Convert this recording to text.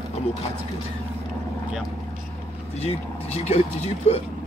I'm all kinds of good. Yeah. Did you put?